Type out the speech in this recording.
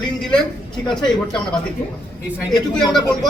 দিলেন, ঠিক আছে, এই ভোটটা আমরা বাতিল করলাম, এটুকুই আমরা বলবো।